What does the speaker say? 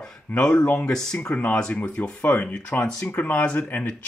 no longer synchronizing with your phone. You try and synchronize it and it